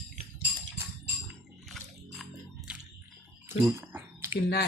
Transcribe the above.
กินได้